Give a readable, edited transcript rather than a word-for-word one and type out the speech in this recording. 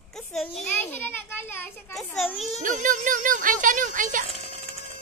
Ke seri. Aisyah dah nak kalah. Aisyah kalah. Ke seri. Noob, noob, noob, noob. Aisyah noob, Aisyah.